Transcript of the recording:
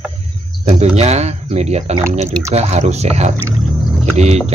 Tentunya media tanamnya juga harus sehat. Jadi